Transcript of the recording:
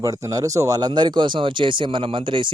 పడుతున్నారు. సో వాళ్ళందరి కోసం వచ్చేసి మన మంత్రి.